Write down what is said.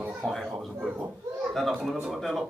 সহায় সহযোগ কৰিব। তাত আপোনালোকৰ লগতে অলপ।